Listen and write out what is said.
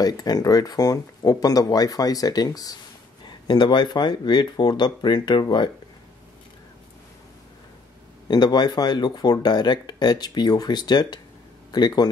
Like Android phone, open the Wi-Fi settings. In the Wi-Fi, wait for the printer. In the Wi-Fi, look for direct HP OfficeJet. Click on